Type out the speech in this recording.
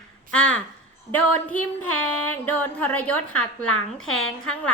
โดนทิ่มแทง โดนทรยศหักหลังแทงข้างหลัง